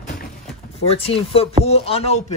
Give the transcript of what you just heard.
14-foot pool unopened.